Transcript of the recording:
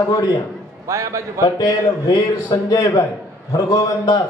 ગોડિયા, Patel વીર સંજયભાઈ હરગોવનદાસ.